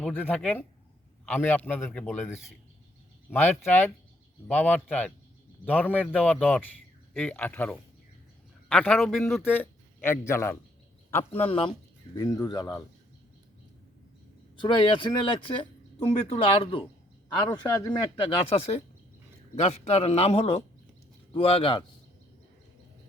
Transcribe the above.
বুঝে থাকেন, আমি আপনাদেরকে বলে দিচ্ছি। মায়ের চার, বাবার চার, ধর্মের দেওয়া 10, এই 18। 18 বিন্দুতে এক জালাল। আপনার নাম বিন্দু জালাল। সূরা ইয়াসিনে লেখছে তুম্বিতুল আরদু, আরশে আজিমে একটা গাছ আছে, গাছটার নাম হলো তুয়া গাছ।